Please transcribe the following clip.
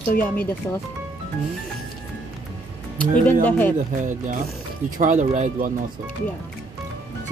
So yummy the sauce. Even the head. The head, yeah. You try the red one also. Yeah.